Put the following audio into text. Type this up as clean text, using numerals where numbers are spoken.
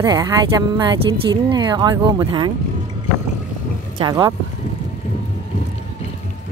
Thẻ 299 euro một tháng trả góp.